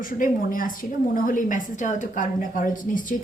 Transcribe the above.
প্রশ্নটাই মনে আসছিল, মনে হলো এই মেসেজটা হয়তো কারো না কারো নিশ্চয়ই।